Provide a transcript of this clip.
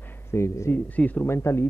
Sì. Si strumentalizza.